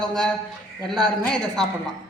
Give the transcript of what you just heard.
எல்லாருமே இதை சாப்பிட்லாம்.